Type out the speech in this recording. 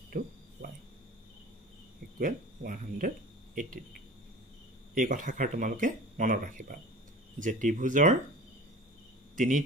To Y equal 180 degree. এই কথাষাৰ তোমালোকে মনত ৰাখিবা যে ত্ৰিভুজৰ তিনি।